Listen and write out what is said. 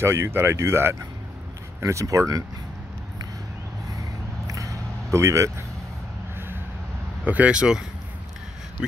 Tell you that I do that, and it's important. Believe it. Okay, so we